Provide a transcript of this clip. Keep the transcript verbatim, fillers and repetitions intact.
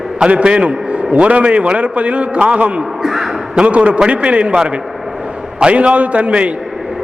அது பேணும். உறவை வளர்ப்பதில் காகம் நமக்கு ஒரு படிப்பினை என்பார்கள். ஐந்தாவது தன்மை.